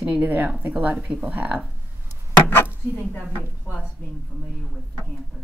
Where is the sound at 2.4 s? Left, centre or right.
Left.